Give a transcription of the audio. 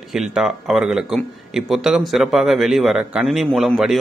ஹில்டா அவர்களுக்கும், இப்புத்தகம் சிறப்பாக வெளிவர கணினி மூலம் வடிவ.